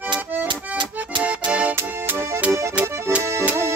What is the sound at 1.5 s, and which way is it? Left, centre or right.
Music, centre.